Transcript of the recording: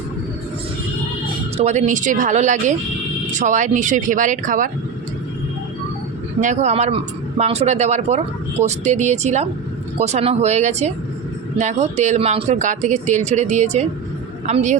তোমাদের নিশ্চয়ই ভালো লাগে, সবাই নিশ্চয়ই ফেভারেট খাবার। দেখো আমার মাংসটা দেওয়ার পর কষতে দিয়েছিলাম, কষানো হয়ে গেছে। দেখো তেল মাংসের গা থেকে তেল ছেড়ে দিয়েছে। আমি যেহেতু।